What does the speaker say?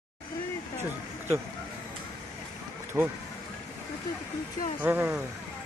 Че, кто? Кто? Вот это крутяшка. А.